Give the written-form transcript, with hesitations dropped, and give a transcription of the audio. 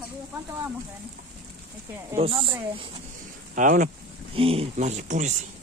Saludos. ¿Cuánto vamos, Dani? Es que el nombre. Ah, bueno. Mari, apúrese.